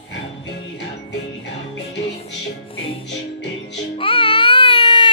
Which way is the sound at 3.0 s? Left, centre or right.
Left.